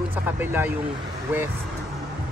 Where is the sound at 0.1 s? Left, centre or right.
Centre.